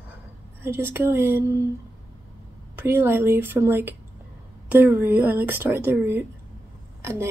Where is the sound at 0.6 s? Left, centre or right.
Centre.